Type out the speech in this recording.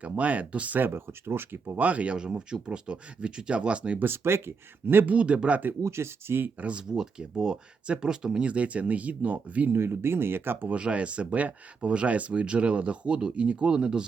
Має до себе хоч трошки поваги, я вже мовчу просто відчуття власної безпеки, не буде брати участь в цій розводці, бо це просто, мені здається, негідно вільної людини, яка поважає себе, поважає свої джерела доходу і ніколи не дозволить.